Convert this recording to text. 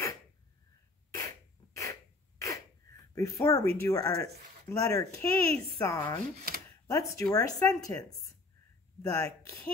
K, K, K, K. Before we do our letter K song, let's do our sentence. The